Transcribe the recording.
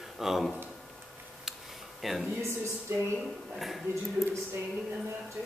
And Do you use stain? Did you do the staining on that too?